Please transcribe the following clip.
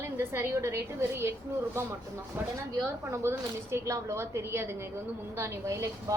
இந்த சாரியோட ரேட்டு வெறும் 800 ரூபாய் மட்டும்தான். பட் ஆனால் வியர் பண்ணும்போது அந்த மிஸ்டேக்லாம் அவ்வளோவா தெரியாதுங்க. இது வந்து முந்தானி வைலட்.